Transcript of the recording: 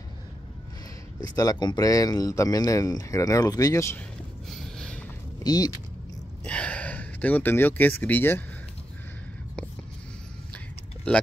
Esta la compré también en el Granero de los Grillos. Y tengo entendido que es grilla. La